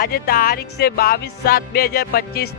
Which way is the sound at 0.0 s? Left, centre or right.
Left.